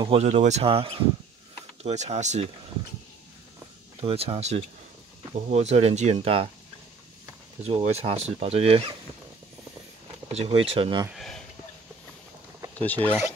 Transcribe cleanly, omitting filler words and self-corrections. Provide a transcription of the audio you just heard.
我货车都会擦拭，都会擦拭。我货车年纪很大，可是我会擦拭，把这些灰尘啊，这些啊。